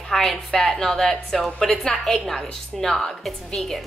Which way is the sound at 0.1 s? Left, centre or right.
Centre.